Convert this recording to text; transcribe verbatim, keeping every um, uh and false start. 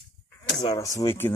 Зараз викинемо.